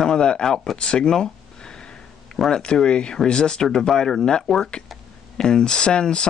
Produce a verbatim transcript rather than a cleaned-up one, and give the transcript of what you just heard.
Some of that output signal, run it through a resistor divider network, and send some.